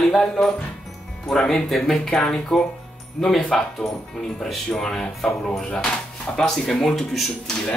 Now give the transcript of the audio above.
A livello puramente meccanico non mi ha fatto un'impressione favolosa. La plastica è molto più sottile.